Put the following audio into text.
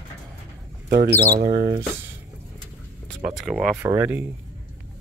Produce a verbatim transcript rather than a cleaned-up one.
thirty dollars. It's about to go off already.